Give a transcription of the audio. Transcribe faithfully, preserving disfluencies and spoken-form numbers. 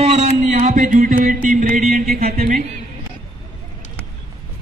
Run यहाँ पे जुड़ते हुए टीम रेडियंट के खाते में।